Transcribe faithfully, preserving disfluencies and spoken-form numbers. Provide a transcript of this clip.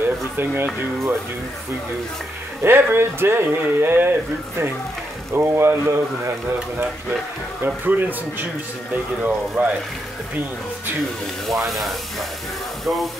Everything I do, I do for you. Every day, everything. Oh, I love and I love and I play. Gonna put in some juice and make it all right. The beans too, why not? Right. Go.